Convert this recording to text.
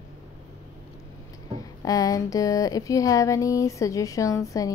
And if you have any suggestions, any